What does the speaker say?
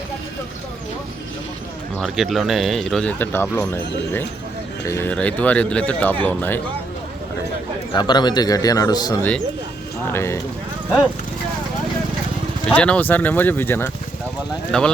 మార్కెట్లోనే ఈరోజు అయితే టాప్లో ఉన్నాయి ఎద్దులు ఇవి. మరి రైతు వారి ఎద్దులు అయితే టాప్లో ఉన్నాయి. మరి వ్యాపారం అయితే గట్టిగా నడుస్తుంది. మరి విజయన, ఒకసారి నెంబర్ చెప్పు విజయన. డబల్.